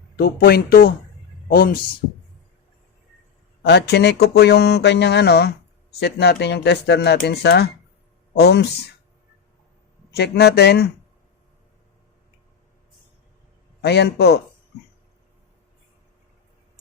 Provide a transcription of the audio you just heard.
2.2 ohms. At chinek ko po yung kanyang ano, set natin yung tester natin sa ohms. Check natin. Ayan po.